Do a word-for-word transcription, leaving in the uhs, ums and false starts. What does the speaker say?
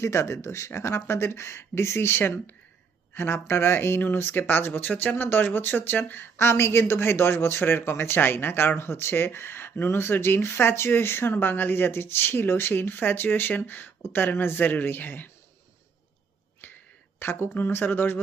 তাদের দোষ। এখন আপনাদের ডিসিশন। হ্যাঁ, আপনারা এই নুনুসকে পাঁচ বছর চান না দশ বছর চান? আমি কিন্তু ভাই দশ বছরের কমে চাই না, কারণ হচ্ছে নুনুসের যে ইনফ্যাচুয়েশন বাঙালি জাতির ছিল, সেই ইনফ্যাচুয়েশন উতারানা জরুরি হ্যায়। থাকুক নুনুস আরও দশ।